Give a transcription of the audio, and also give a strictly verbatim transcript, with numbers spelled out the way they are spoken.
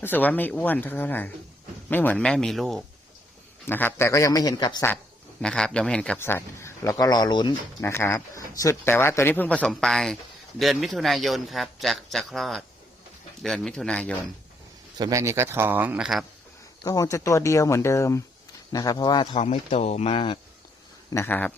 รู้สึกว่าไม่อ้วนเท่าไหร่ ไม่เหมือนแม่มีลูก นะครับ แต่ก็ยังไม่เห็นกับสัตว์นะครับ ยังไม่เห็นกับสัตว์เราก็รอลุ้นนะครับ สุดแต่ว่าตัวนี้เพิ่งผสมไป เดือนมิถุนายนครับจะจะคลอด เดือนมิถุนายน ส่วนแม่นี้ก็ท้องนะครับ ก็คงจะตัวเดียวเหมือนเดิมนะครับ เพราะว่าท้องไม่โตมาก นะครับ